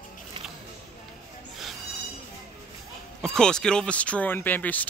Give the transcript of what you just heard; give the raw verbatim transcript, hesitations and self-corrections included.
Of course, get all the straw and bamboo stuff.